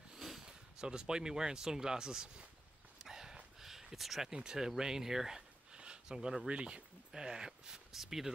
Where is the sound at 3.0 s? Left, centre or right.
Centre.